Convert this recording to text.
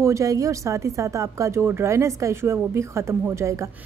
हो जाएगी और साथ ही साथ आपका जो ड्राइनेस का इशू है वो भी ख़त्म हो जाएगा।